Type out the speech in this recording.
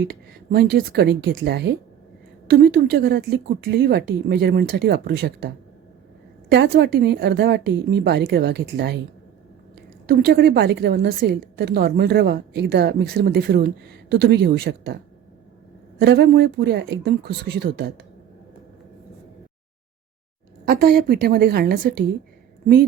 म्हणजेच कणिक घेतलं आहे. तुम्ही तुमच्या घरातली कुठलीही वाटी मेजरमेंटसाठी वापरू शकता. त्याच वाटीने अर्धा वाटी मी बारीक रवा घेतला आहे. तुमच्याकडे बारीक रवा नसेल तर नॉर्मल रवा एकदा मिक्सरमध्ये फिरवून तो तुम्ही घेऊ शकता. रव्यामुळे पुऱ्या एकदम खुसखुशीत होतात. आता या पिठामध्ये घालण्यासाठी मी